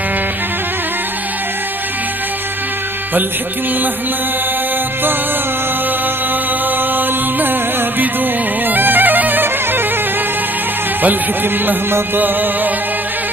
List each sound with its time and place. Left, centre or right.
8.6 s music: right
11.0 s music: right